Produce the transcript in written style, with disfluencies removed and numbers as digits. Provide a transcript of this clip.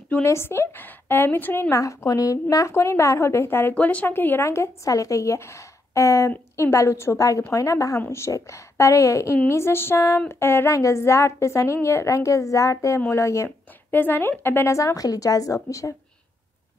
دونستین می‌تونین محو کنین، محو کنین به هر حال بهتره. گلش هم که یه رنگ سلیقه‌ایه. این بلوط و برگ پایینم به همون شکل. برای این میزشم رنگ زرد بزنین، یه رنگ زرد ملایم بزنین، به نظرم خیلی جذاب می‌شه.